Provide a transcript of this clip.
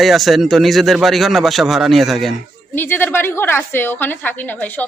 আছেন তো নিজেদের বাড়ি ঘর না বাসা ভাড়া নিয়ে থাকেন? নিজেদের বাড়ি ঘর আছে, ওখানে থাকি না ভাই, সব।